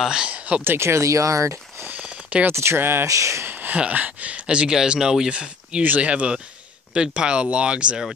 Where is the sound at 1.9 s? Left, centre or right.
Right.